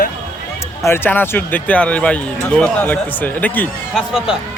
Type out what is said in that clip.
আর চানাচুর দেখতে আর ভাই লোভ লাগতেছে। এটা কি? পাতা।